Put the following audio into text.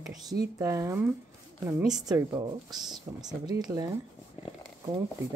Cajita, una mystery box. Vamos a abrirla con cuidado.